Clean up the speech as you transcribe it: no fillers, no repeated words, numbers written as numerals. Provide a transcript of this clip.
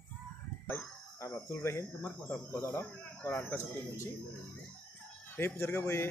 Hi, I'm Abdul Rahim from Kodad for Onpassive team నుంచి. రేపు జరగబోయే.